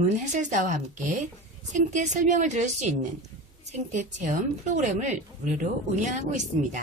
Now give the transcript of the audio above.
해설사와 함께 생태 설명을 들을 수 있는 생태 체험 프로그램을 무료로 운영하고 있습니다.